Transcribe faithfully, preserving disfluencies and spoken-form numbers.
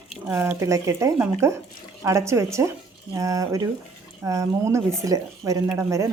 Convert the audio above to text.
തിളയ്ക്കട്ടെ. നമുക്ക് അടച്ചു വെച്ച് ഒരു മൂന്ന് വിസിൽ വരുന്നിടം വരെ.